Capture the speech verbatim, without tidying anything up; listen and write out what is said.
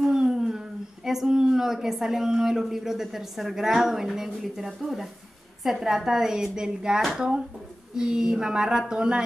Un, es uno que sale en uno de los libros de tercer grado en lengua y literatura. Se trata de, del gato y mamá ratona.